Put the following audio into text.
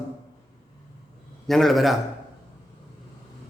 ഞങ്ങൾ വരാം.